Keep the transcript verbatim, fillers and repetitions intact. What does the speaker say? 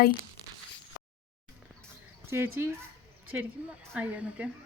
ചേച്ചി ശരിക്കും അയ്യോ നിൽക്ക്.